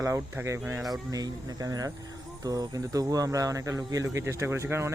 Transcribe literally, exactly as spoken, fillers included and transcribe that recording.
Allowed থাকে, ওখানে allowed নেই ক্যামেরার। তো কিন্তু তবুও আমরা অনেকটা লুকিয়ে লুকিয়ে চেষ্টা করেছি, কারণ অনেক।